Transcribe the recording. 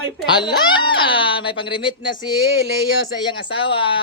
Hala! May pang-remit na si Leo sa iyang asawa.